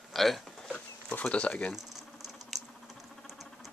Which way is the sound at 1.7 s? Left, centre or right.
Centre.